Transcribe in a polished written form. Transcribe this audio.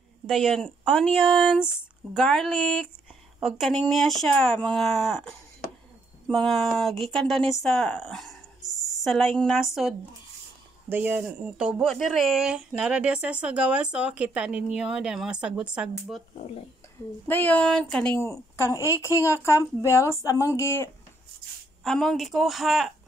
Dayon onions, garlic, og kaning niya siya mga gikan ni sa laing nasod. Dayon tubo dire, nara diya sa gawas oh, kita ninyo diyan mga sagbot-sagbot. Dayon kaning kang AK nga Campbell's among gikuha.